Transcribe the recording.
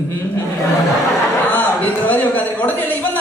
அப்படின்ற மாதிரி உட்காந்து உடனே இல்லை இவன்.